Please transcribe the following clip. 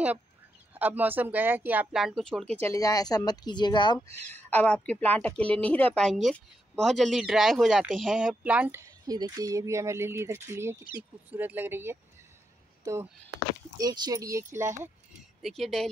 अब मौसम गया कि आप प्लांट को छोड़ के चले जाएं, ऐसा मत कीजिएगा। अब आपके प्लांट अकेले नहीं रह पाएंगे, बहुत जल्दी ड्राई हो जाते हैं प्लांट। ये देखिए, ये भी अमरलिली इधर खिली है, कितनी खूबसूरत लग रही है। तो एक शेड ये खिला है, देखिए।